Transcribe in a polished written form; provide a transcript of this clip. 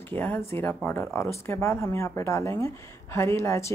किया है ज़ीरा पाउडर। और उसके बाद हम यहाँ पे डालेंगे हरी इलायची।